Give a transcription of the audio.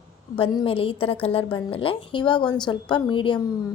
ಬಂದಮೇಲೆ, ಈ ಥರ ಕಲರ್ ಬಂದಮೇಲೆ ಇವಾಗ ಒಂದು ಸ್ವಲ್ಪ ಮೀಡಿಯಮ್.